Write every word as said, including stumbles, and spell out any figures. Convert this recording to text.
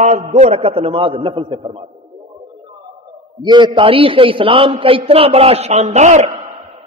दो रकत नमाज नफल से फरमाते। ये तारीख इस्लाम का इतना बड़ा शानदार।